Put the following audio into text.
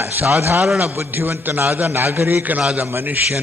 ಸಾಧಾರಣ ಬುದ್ಧಿವಂತನಾದ ನಾಗರಿಕನಾದ ಮನುಷ್ಯನ.